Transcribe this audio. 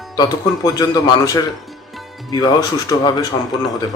ততক্ষণ পর্যন্ত মানুষের বিবাহ সুষ্ঠুভাবে সম্পন্ন হতে পারে।